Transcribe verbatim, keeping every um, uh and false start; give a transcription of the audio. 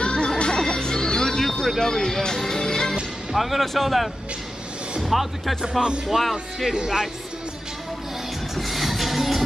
You were due for a W, yeah. I'm gonna show them how to catch a pump while skating ice.